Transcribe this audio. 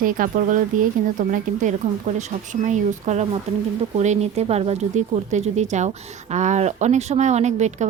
সেই কাপড়গুলো দিয়ে কিন্তু তোমরা কিন্তু এরকম করে সবসময় ইউজ করার মতন কিন্তু করে নিতে পারবা, যদি করতে যদি চাও। আর অনেক সময় অনেক বেড।